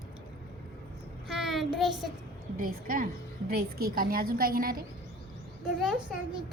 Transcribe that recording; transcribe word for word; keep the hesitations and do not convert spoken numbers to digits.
हा, dress. Dress का? Dress, cake आणि अजून काय घेणार आहे? ड्रेस आणि.